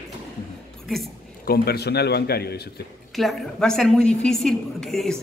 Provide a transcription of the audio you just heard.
Porque con personal bancario, dice usted. Claro, va a ser muy difícil porque